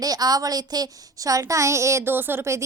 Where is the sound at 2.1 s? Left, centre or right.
Right.